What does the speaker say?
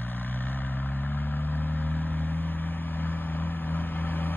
(no speech)